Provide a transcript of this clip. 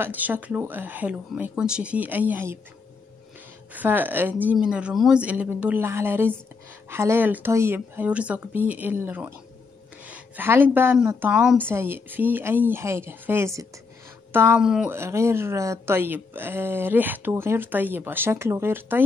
شكله حلو، ما يكونش فيه اي عيب. فدي من الرموز اللي بتدل على رزق حلال طيب هيرزق بيه الرائي. في حالة بقى ان الطعام سيء، فيه اي حاجة فاسد، طعمه غير طيب، ريحته غير طيبة، شكله غير طيب.